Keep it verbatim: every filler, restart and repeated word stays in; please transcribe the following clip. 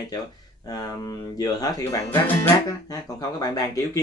Chỗ à, vừa hết thì các bạn rát rát rát á ha. Còn không các bạn đàn kiểu kia.